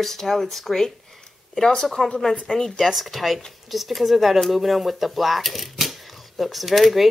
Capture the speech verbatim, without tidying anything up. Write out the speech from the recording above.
Versatile, it's great. It also complements any desk type just because of that aluminum with the black. Looks very great.